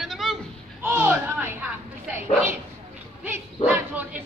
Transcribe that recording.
In the moon. All I have to say is this lantern is.